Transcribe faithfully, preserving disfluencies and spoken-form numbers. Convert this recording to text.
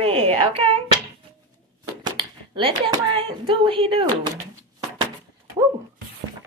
Okay. Let that man do what he do. Woo.